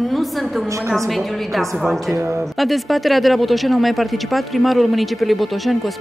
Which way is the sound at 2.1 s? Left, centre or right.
Right.